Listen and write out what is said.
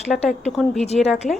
মশলাটা একটুক্ষণ ভিজিয়ে রাখলে।